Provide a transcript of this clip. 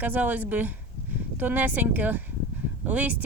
Казалось бы, тонесеньке листя.